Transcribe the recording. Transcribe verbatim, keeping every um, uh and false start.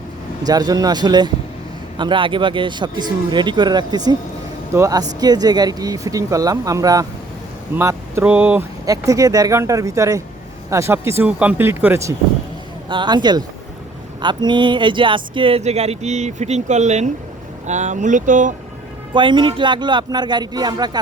যার জন্য আসলে আমরা আগে ভাগে সব কিছু রেডি করে রাখতেছি। তো আজকে যে গাড়িটি ফিটিং করলাম, আমরা মাত্র এক থেকে দেড় ঘন্টার ভিতরে সব কিছু কমপ্লিট করেছি। আঙ্কেল, আপনি এই যে আজকে যে গাড়িটি ফিটিং করলেন, মূলত কয় মিনিট লাগলো আপনার গাড়িটি আমরা?